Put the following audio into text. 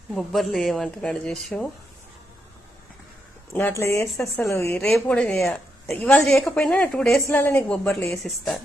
బొబ్బర్లు ఏమంటున్నాడు జషు. అట్లా చేస్తే అసలు రేపు కూడా ఇవాళ చేయకపోయినా 2 డేస్లలో నీకు బొబ్బర్లు వేసిస్తా.